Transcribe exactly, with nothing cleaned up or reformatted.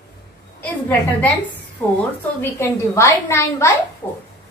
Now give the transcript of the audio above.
Is greater than four, so we can divide nine by four.